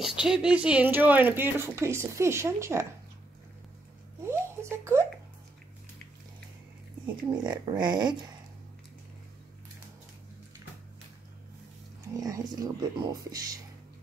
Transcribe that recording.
He's too busy enjoying a beautiful piece of fish, aren't you? Yeah, is that good? Yeah, give me that rag. Yeah, here's a little bit more fish.